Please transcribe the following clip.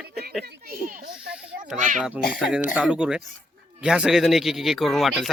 चला, आता आपण सगळेजण चालू करूया. घ्या सगळेजण एक एक एक एक करून वाटेल.